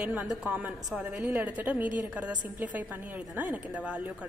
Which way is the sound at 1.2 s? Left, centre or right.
Right.